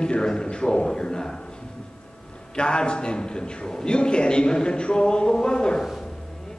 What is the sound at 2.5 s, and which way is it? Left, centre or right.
A man's voice, left.